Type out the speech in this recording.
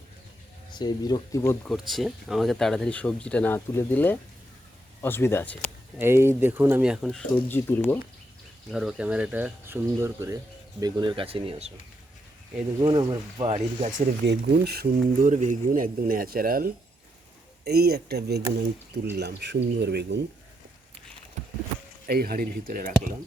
সে বিরক্তিবোধ করছে, আমাকে তাড়াতাড়ি সবজিটা না তুলে দিলে অসুবিধা আছে। এই দেখুন, আমি এখন সবজি তুলব। ধরো ক্যামেরাটা সুন্দর করে বেগুনের কাছে নিয়ে আসো। এই দেখুন আমার বাড়ির গাছের বেগুন, সুন্দর বেগুন, একদম ন্যাচারাল। এই একটা বেগুন আমি তুললাম, সুন্দর বেগুন, এই হাঁড়ির ভিতরে রাখলাম।